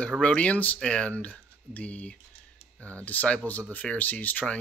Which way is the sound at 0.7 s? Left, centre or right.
Centre.